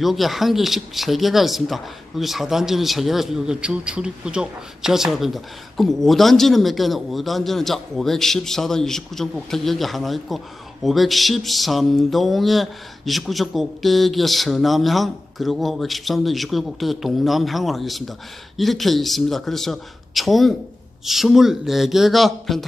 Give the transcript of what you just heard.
여기 한 개씩 세 개가 있습니다. 여기 4단지는 세 개가 있습니다. 여기 주 출입구죠. 지하철 앞입니다. 그럼 5단지는 몇 개냐? 5단지는 자 514동 29층 꼭대기 여기 하나 있고 513동에 29층 꼭대기에 서남향, 그리고 513동 29층 꼭대기 동남향으로 있습니다. 이렇게 있습니다. 그래서 총 24개가.